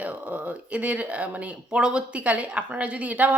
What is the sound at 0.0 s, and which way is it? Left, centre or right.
A woman's voice, right.